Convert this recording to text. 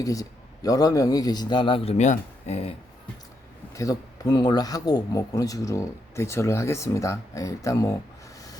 여러 명이 계시다나 그러면, 예, 계속 보는 걸로 하고 뭐 그런 식으로 대처를 하겠습니다. 예, 일단 뭐.